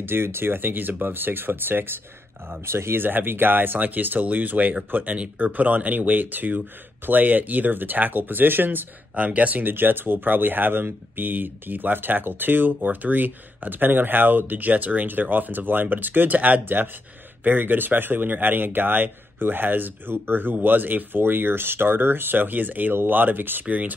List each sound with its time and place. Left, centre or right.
0.0 s speech: right
2.6 s speech: right
9.1 s speech: right